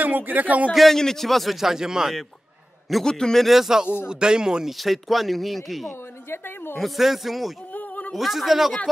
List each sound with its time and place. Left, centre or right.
0.0 s speech: right
0.7 s speech: centre
1.6 s a man's voice: centre
3.0 s a man's voice: centre
3.3 s a man's voice: centre
4.1 s speech: right
4.6 s speech: centre
7.7 s a sound: left
8.1 s speech: centre